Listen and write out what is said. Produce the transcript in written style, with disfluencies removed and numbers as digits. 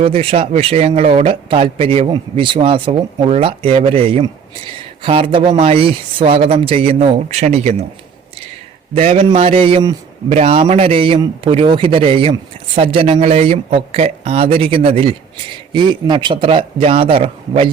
ജ്യോതിഷ വിഷയങ്ങളോട് താൽപ്പര്യവും വിശ്വാസവും ഉള്ള ഏവരെയും ഹാർദവമായി സ്വാഗതം ചെയ്യുന്നു, ക്ഷണിക്കുന്നു. ദേവന്മാരെയും ബ്രാഹ്മണരെയും പുരോഹിതരെയും സജ്ജനങ്ങളെയും ഒക്കെ ആദരിക്കുന്നതിൽ ഈ നക്ഷത്ര ജാതർ വലിയ